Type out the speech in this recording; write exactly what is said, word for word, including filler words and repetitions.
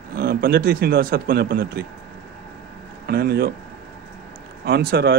پنجٽيهه ٿيندا، ست پنج پنجٽيهه. هاڻي هن جو آنسر آيو.